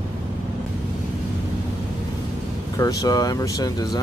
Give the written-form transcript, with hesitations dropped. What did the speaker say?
Kershaw Emerson Design.